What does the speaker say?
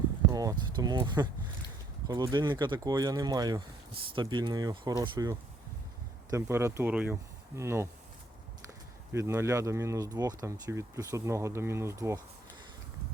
От, тому холодильника такого я не маю з стабільною хорошою температурою. Ну, від 0 до мінус 2 там, чи від плюс 1 до мінус 2.